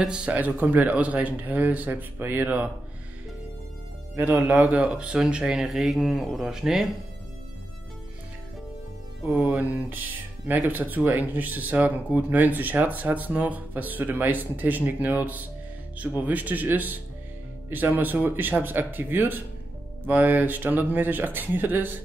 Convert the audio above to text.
Also komplett ausreichend hell, selbst bei jeder Wetterlage, ob Sonnenschein, Regen oder Schnee. Und mehr gibt es dazu eigentlich nicht zu sagen. Gut, 90 Hertz hat es noch, was für die meisten Technik-Nerds super wichtig ist. Ich sag mal so, ich habe es aktiviert, weil es standardmäßig aktiviert ist.